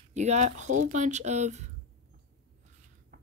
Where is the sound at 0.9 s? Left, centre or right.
Right.